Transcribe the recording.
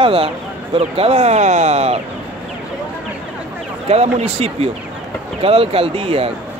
Pero cada municipio, cada alcaldía,